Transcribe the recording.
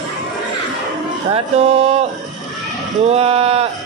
1, 2.